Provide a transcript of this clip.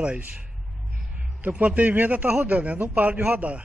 Então quando tem venda tá rodando, né? Não para de rodar.